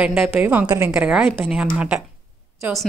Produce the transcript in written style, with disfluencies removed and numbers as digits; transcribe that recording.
Bend అయిపోయి వంకర టింకరగా అయిపోయినాయి అనమాట. చూస్తున్నారు.